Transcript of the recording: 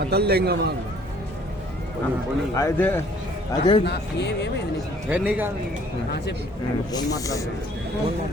అదే అదే. ఏమైంది నీకు? చెప్పు. ఫోన్ మాట్లాడుతున్నా.